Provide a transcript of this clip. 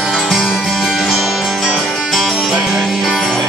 (no speech)